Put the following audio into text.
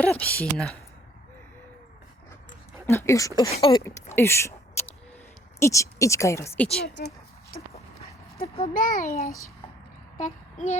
Rapsina. No już, już, oj, już. Idź, idź, Kairos, idź. Nie, tylko będziesz. Nie.